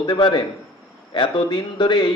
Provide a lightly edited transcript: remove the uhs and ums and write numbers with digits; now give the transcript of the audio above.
বলতে পারেন এতদিন ধরে এই